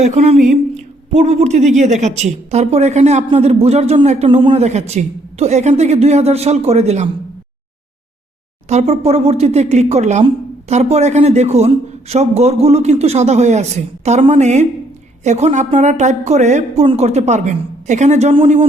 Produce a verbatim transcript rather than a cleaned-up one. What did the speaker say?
এখন আমি পূর্ববর্তীতে গিয়ে দেখাচ্ছি। তারপর এখানে আপনাদের বোঝার জন্য একটা নমুনা দেখাচ্ছি। তো এখান থেকে দুই হাজার সাল করে দিলাম, তারপর পরবর্তীতে ক্লিক করলাম। তারপর এখানে দেখুন সব গড়গুলো কিন্তু সাদা হয়ে আছে। তার মানে এখন আপনারা টাইপ করে পূরণ করতে পারবেন। এখানে জন্ম নিবন্ধন।